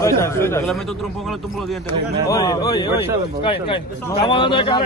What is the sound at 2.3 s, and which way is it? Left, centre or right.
Speech, centre.